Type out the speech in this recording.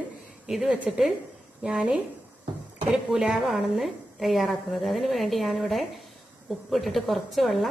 ഇത് വെച്ചിട്ട് ഞാൻ ഒരു പുലാവാണെന്ന് തയ്യാറാക്കുന്നത്. അതിന് വേണ്ടി ഞാനിവിടെ ഉപ്പിട്ടിട്ട് കുറച്ച് വെള്ളം.